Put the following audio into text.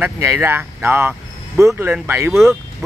Nó nhảy ra đó, bước lên 7 bước.